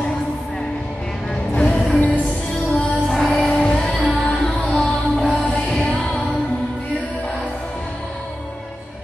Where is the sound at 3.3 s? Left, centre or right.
Left.